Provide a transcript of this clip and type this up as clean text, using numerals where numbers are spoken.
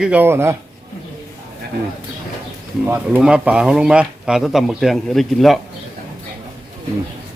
คือเก่าอะนะ เอาลงมาป่าเขาลงมาป่าตะตำบักแตงก็ได้กินแล้ว